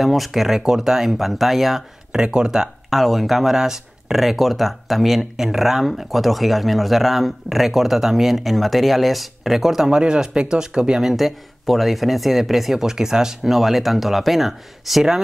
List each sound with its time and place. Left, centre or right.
0.0 s speech: centre
2.1 s speech: centre
2.9 s speech: centre